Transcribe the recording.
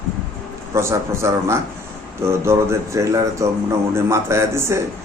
প্রচার প্রচারণা। তো দরদের ট্রেলারে তো মোটামুটি মাথায় দিছে।